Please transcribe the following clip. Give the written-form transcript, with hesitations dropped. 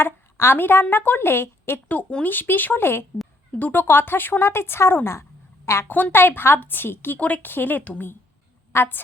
আমি রান্না করলে একটু 19-20 হলে দুটো কথা শোনাতে ছাড়ো না। এখন তাই ভাবছি কি করে খেলে তুমি। আচ্ছা।